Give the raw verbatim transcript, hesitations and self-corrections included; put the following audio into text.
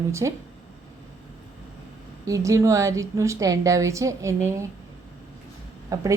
છે. ઇડલીનું આ રીતનું સ્ટેન્ડ આવે છે, એને આપણે.